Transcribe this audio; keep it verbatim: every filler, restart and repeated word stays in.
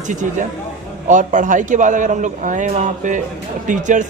अच्छी चीज़ है। और पढ़ाई के बाद अगर हम लोग आएँ वहाँ पे टीचर्स।